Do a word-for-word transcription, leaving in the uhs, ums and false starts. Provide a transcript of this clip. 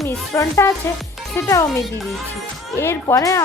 মিশ্রণটা আছে সেটাও আমি দিয়ে দিচ্ছি। এরপরে।